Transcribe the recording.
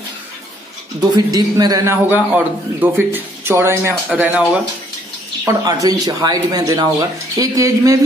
2 feet deep में रहना होगा और 2 फीट चौड़ाई में रहना होगा और 8 इंच हाइट में देना होगा। एक एज में भी।